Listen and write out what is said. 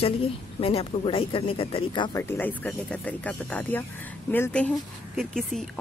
चलिए, मैंने आपको गुड़ाई करने का तरीका, फर्टिलाइज करने का तरीका बता दिया। मिलते हैं फिर किसी।